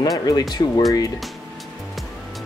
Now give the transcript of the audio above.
I'm not really too worried.